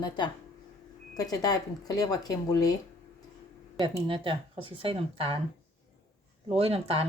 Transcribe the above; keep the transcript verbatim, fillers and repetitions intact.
นะจ๊ะ ก็จะได้เป็นเขาเรียกว่า crème brûlée แบบนี้นะจ๊ะเขาสิใส่น้ำตาล โรยน้ำตาล